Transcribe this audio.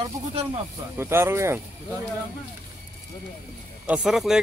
Ko'tarilmabdi. Ko'tarilgan. Ko'tarilganmi? Isiriq.